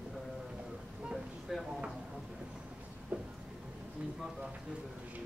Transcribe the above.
On va tout faire en direct. Uniquement à partir de